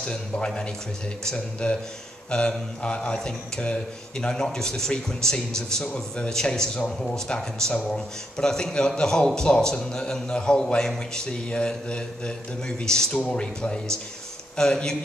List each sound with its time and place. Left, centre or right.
0.0 s a man's voice: centre